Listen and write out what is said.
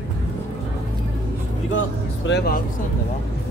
Nigo sprey var mı sende var?